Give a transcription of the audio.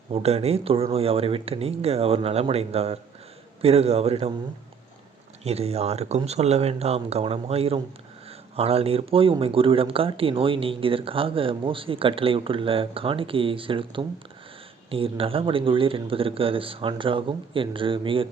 உடனே தொழுநோய் அவரை விட்டு நீங்க அவர் நலமடைந்தார். பிறகு அவரிடம், இதை யாருக்கும் சொல்ல வேண்டாம், கவனமாயிரும். ஆனால் நீர் போய் உம்மை குருவிடம் காட்டி நோய் நீங்கியதற்காக மோசே கட்டளையிட்டுள்ள காணிக்கையை செலுத்தும். நீர் நலமடைந்துள்ளீர் என்பதற்கு அது சான்றாகும் என்று மிக